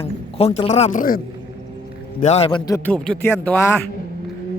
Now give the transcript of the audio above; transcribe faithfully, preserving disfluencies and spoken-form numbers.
คงจะราบรื่น เดี๋ยวให้มันจุดธูปจุดเทียนตัว